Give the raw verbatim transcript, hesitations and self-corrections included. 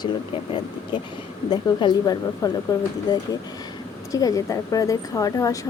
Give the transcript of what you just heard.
ক্যামেরার দিকে দেখো, খালি বারবার ফলো করবে দিদাকে, ঠিক আছে। তারপর ওদের খাওয়া টাওয়া সব।